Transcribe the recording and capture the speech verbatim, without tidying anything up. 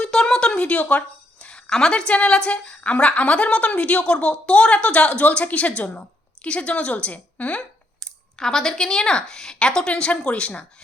তুই তোর মতন ভিডিও কর, আমাদের চ্যানেল আছে, আমরা আমাদের মতন ভিডিও করব। তোর এত জ্বলছে কিসের জন্য? কিসের জন্য জ্বলছে? হুম, আমাদেরকে নিয়ে না এত টেনশন করিস না।